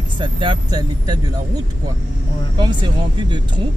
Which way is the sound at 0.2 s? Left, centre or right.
Centre.